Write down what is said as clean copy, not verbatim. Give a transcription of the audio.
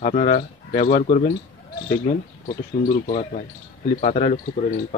আপনারা ব্যবহার করবেন, দেখবেন কত সুন্দর উপকার পায়। খালি পাতাটা লক্ষ্য করে নিন।